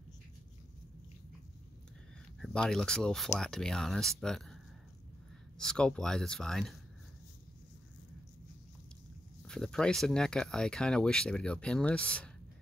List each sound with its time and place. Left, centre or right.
2.4 s speech: centre
5.6 s speech: centre
9.4 s speech: centre